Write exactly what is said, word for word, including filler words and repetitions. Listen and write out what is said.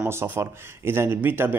صفر. إذا ال B تربيع.